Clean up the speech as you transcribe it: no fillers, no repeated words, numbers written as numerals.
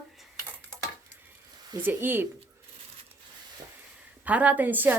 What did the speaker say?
이제 이 발화된 씨앗.